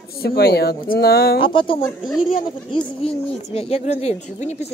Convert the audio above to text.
Все понятно. А потом он: Елена, извините меня. Я говорю: Андрей Иванович, вы не писали.